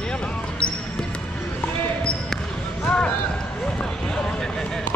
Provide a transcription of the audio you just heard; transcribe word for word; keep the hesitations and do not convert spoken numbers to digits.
Damn it.